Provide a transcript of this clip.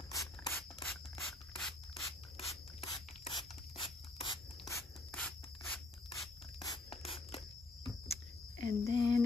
And then